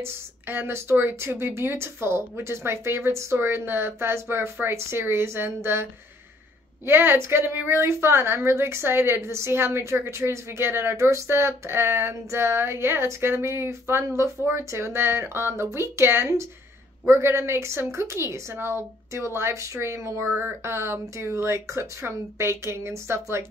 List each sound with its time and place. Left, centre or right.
0.0 s a woman's voice: right
6.9 s a woman's voice: right